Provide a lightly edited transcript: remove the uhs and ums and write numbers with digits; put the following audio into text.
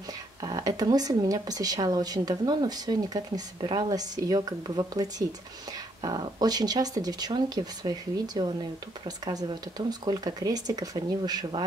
Эта мысль меня посещала очень давно, но все никак не собиралась ее как бы воплотить. Очень часто девчонки в своих видео на YouTube рассказывают о том, сколько крестиков они вышивают.